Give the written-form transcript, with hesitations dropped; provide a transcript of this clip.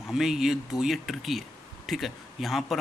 हमें ये दो, ये ट्रिकी है, ठीक है। यहाँ पर।